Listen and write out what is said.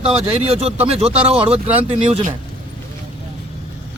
બતાવવા જઈ રહ્યો છું. તમે જોતા રહો હળવદ ક્રાંતિ ન્યૂઝને.